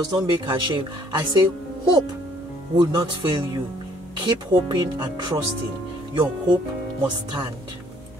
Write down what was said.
Does not make ashamed. I say, hope will not fail you. Keep hoping and trusting. Your hope must stand.